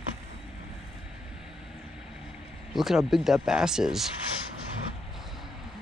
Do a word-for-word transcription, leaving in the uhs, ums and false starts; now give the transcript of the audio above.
Look at how big that bass is.